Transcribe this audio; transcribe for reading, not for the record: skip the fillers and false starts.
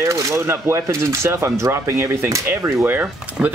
There with loading up weapons and stuff, I'm dropping everything everywhere. But